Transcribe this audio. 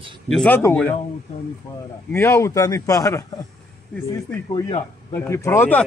Je zadovoljan? Ni auta, ni para. Ni auta, ni para. Ti si isti ko i ja. Da ti je prodat.